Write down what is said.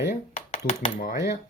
Тут немає.